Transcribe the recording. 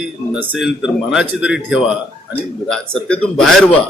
नसेल तर मनाची तरी ठेवा आणि सत्तेतून बाहेर व्हा.